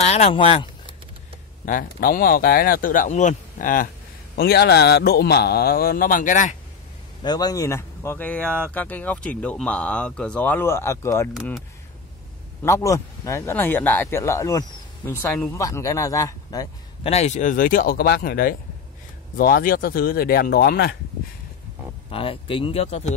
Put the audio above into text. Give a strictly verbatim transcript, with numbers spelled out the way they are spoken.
Đàng hoàng. Đấy, đóng vào cái là tự động luôn. À, có nghĩa là độ mở nó bằng cái này. Đấy các bác nhìn này, có cái các cái góc chỉnh độ mở cửa gió luôn, à cửa nóc luôn. Đấy, rất là hiện đại, tiện lợi luôn. Mình xoay núm vặn cái này ra. Đấy, cái này giới thiệu các bác này đấy. Gió giết các thứ rồi đèn đóm này. Đấy, kính các thứ.